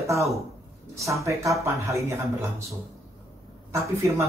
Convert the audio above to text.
Tahu sampai kapan hal ini akan berlangsung. Tapi firman